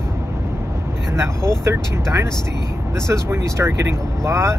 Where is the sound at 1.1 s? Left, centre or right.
Right.